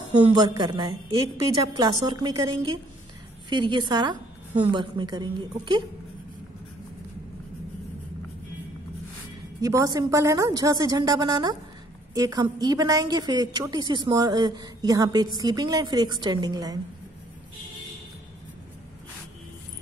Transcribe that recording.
Homework करना है। एक पेज आप क्लास वर्क में करेंगे, फिर ये सारा होमवर्क में करेंगे। ओके, ये बहुत सिंपल है ना, झ से झंडा बनाना। एक हम ई बनाएंगे, फिर एक छोटी सी स्मॉल यहाँ पे स्लीपिंग लाइन, फिर एक स्टैंडिंग लाइन।